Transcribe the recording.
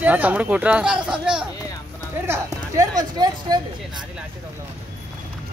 తమ్ముడు కొట్టురా.